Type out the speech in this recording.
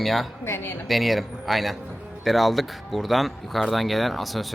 Ya. Deneyelim. Deneyelim. Aynen. Biletleri aldık. Buradan yukarıdan gelen asansör.